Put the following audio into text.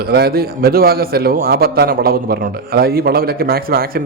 അതായത് മെതുവാക സെല്ലവും ആപത്താന വളവെന്ന് പറഞ്ഞുകൊണ്ട്. അതായത് ഈ വളവിലൊക്കെ മാക്സിമം ആക്സിഡന്റ്.